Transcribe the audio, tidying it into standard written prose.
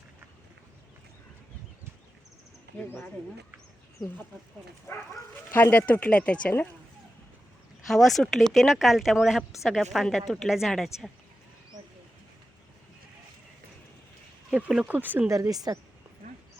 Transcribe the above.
हे झाड आहे ना. फांद्या तुटल्या त्याच्या ना. हवा सुटली ते ना काल, त्यामुळे ह्या सगळ्या फांद्या तुटल्या झाडाच्या. हे फुलं खूप सुंदर दिसतात.